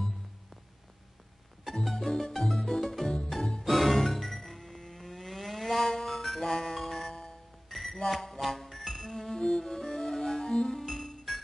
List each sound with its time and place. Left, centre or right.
1.9 s music: centre
3.6 s music: centre
7.7 s a sound: centre
8.1 s music: centre
10.9 s music: centre